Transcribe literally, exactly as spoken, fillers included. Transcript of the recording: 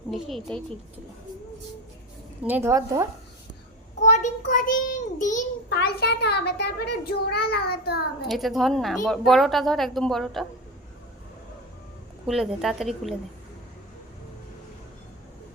দেখি, এটাই ঠিক ছিল। নে, ধর ধর। কদিন কদিন দিন পাল্টাতে হবে, তারপরে জোড়া লাগাতে হবে। এটা ধর না, ব- বড়টা ধর, একদম বড়টা। খুলে দে, তাড়াতাড়ি খুলে দে।